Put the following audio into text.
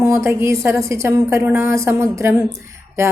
മോദകീ സരസിജം കരുണാസമുദ്രം.